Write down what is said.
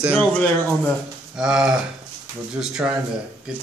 They're over there on the. We're just trying to get.